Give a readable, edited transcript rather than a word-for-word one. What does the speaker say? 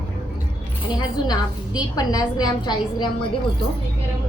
आणि हा जुना अगदी 50 ग्रॅम 40 ग्रॅममध्ये होतो.